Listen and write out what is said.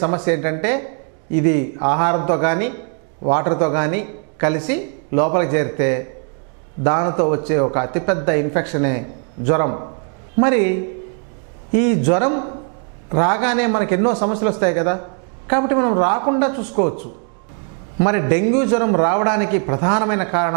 సమస్య ఏంటంటే ఇది ఆహారంతో కానీ వాటర్తో కానీ కలిసి లోపలికి చేరితే దానితో వచ్చే ఒక అతిపెద్ద ఇన్ఫెక్షనే జ్వరం. మరి ఈ జ్వరం రాగానే మనకు ఎన్నో సమస్యలు వస్తాయి కదా, కాబట్టి మనం రాకుండా చూసుకోవచ్చు. మరి డెంగ్యూ జ్వరం రావడానికి ప్రధానమైన కారణం.